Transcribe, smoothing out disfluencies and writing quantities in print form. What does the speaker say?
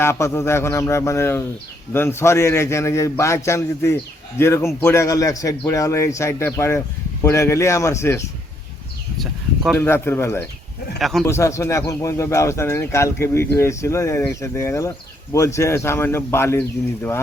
আপাতত এখন আমরা মানে ধরেন সরিয়ে রেখেছি না যে বাই চান্স যদি যেরকম পড়ে গেল, এক সাইড পড়ে গেল, এই সাইডটা পড়ে গেলে আমার শেষ। আচ্ছা, রাতের বেলায়। এখন প্রশাসন এখন পর্যন্ত ব্যবস্থা নেয়নি। কালকে ভিডিও এসেছিল, এসে দেখে গেল, বলছে সামান্য বালির জিনিস দেওয়া।